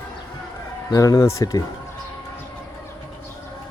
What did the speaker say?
Narayanganj city.